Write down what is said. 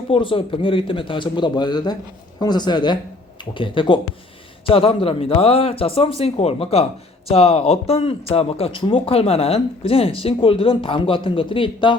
보어로서 병렬이기 때문에 다 전부 다 뭐 해야 돼? 형용사 써야 돼. 오케이, 됐고. 자, 다음 들어갑니다. 자, some sinkhole. 뭔가 자, 어떤 자, 뭔가 주목할 만한, 그지? 싱크홀들은 다음과 같은 것들이 있다.